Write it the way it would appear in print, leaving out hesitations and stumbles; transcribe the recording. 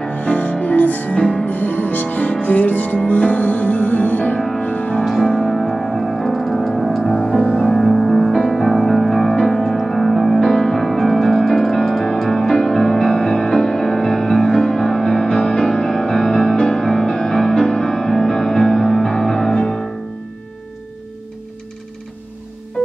Nas ondas verdes do mar.